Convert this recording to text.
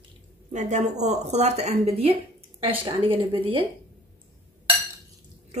Maadaama oo khudaarta aan badiyey, ceeshka anigana badiyey.